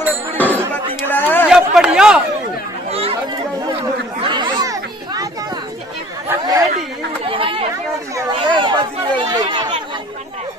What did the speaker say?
பாத்தீங்களா? எப்படியோ.